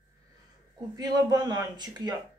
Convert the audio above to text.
Купила бананчик я.